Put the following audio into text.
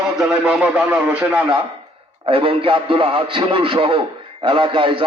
জানাই মোহাম্মদ আনোয়ার হোসেন আনা এবং কি আব্দুল আহাদ শিমুল সহ এলাকায়।